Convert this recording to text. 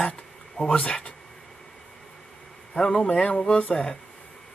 What was that? I don't know, man. What was that?